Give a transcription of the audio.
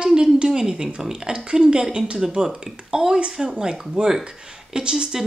Didn't do anything for me. I couldn't get into the book. It always felt like work. It just didn't.